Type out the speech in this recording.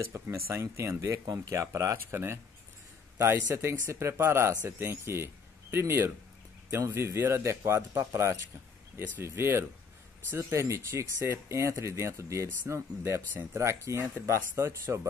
Para começar a entender como que é a prática, né? Tá, aí você tem que se preparar, você tem que, primeiro, ter um viveiro adequado para a prática. Esse viveiro precisa permitir que você entre dentro dele. Se não der para você entrar, que entre bastante o seu